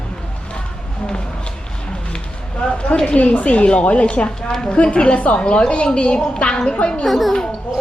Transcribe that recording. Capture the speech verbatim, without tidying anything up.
ขึ้นทีสี่ร้อยเลยเชียวขึ้นทีละสองร้อยก็ยังดี ตังค์ไม่ค่อยมี